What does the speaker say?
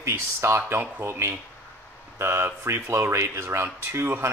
The stock, don't quote me, the free flow rate is around 200.